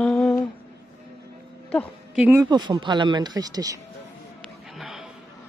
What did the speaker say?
Doch, gegenüber vom Parlament, richtig. Genau.